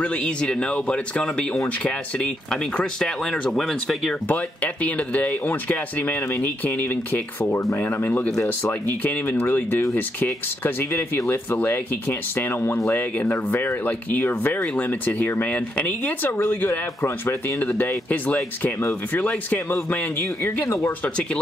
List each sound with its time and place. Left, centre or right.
0.0 s speech: centre
4.8 s speech: left
16.3 s speech: left
17.6 s speech: left
20.6 s speech: left